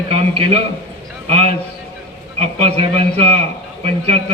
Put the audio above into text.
काम केलं. आज आप्पासाहेबांचा 75.